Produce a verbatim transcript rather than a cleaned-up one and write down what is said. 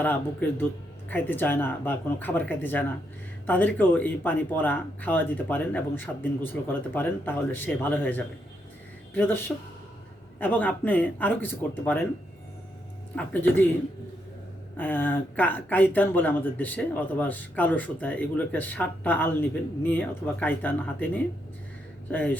বুকের দুধ খাইতে চায় না বা কোনো খাবার খাইতে চায় না, তাদেরকেও এই পানি পড়া খাওয়া দিতে পারেন এবং সাত দিন গোসল করাতে পারেন, তাহলে সে ভালো হয়ে যাবে। প্রিয় দর্শক, এবং আপনি আরও কিছু করতে পারেন। আপনি যদি কাইতান বলে আমাদের দেশে, অথবা কালো সুতা, এগুলোকে সাতটা আল নেবেন, নিয়ে অথবা কাইতান হাতে নিয়ে।